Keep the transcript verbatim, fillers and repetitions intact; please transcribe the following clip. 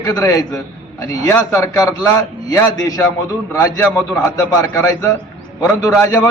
एकत्र यायचं आणि या सरकारला या देशामधून, राज्यामधून हद्दपार करायचं. परंतु राजाभाऊ.